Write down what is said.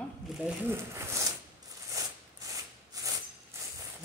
Les bajoues.